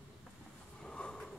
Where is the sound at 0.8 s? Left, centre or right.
Centre.